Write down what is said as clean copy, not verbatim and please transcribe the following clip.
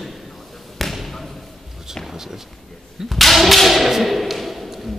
Willst du noch was essen? Hm? Willst du was essen?